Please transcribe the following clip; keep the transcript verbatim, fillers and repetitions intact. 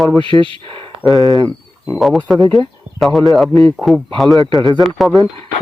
সর্বশেষ অবস্থা থেকে, তাহলে আপনি খুব ভালো একটা রেজাল্ট পাবেন।